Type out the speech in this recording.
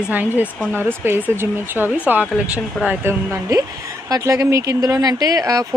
Design చేసుకున్నారు space జిమ్మిచ్చు అవి. So ఆ కలెక్షన్ కూడా అయితే ఉందండి. అట్లాగే మీకు ఇందులోనంటే.